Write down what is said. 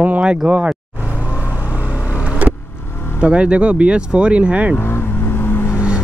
My God. तो guys देखो BS4 in hand.